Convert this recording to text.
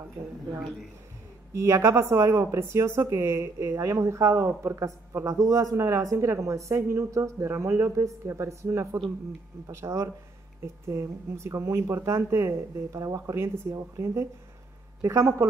Que grabar. Y acá pasó algo precioso que habíamos dejado por las dudas una grabación que era como de 6 minutos de Ramón López, que apareció en una foto, un payador, un músico muy importante de Paraguas Corrientes y de Aguas Corrientes. Dejamos por